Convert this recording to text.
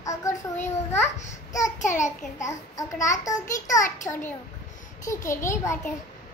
अगर सुबह होगा तो अच्छा लगेगा, अगर रात होगी तो अच्छा नहीं होगा। ठीक है, नहीं बात है।